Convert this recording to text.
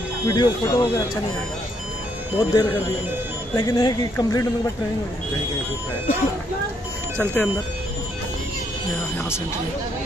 Video photo हो गया अच्छा नहीं आएगा, बहुत देर कर दिया। लेकिन है कि कंप्लीट होने के बाद ट्रेनिंग हो जाएगी। चलते हैं अंदर, यहाँ से एंट्री है।